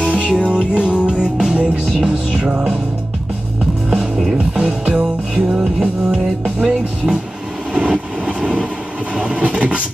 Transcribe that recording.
Kill you, it makes you strong. If it don't kill you, it makes you. X.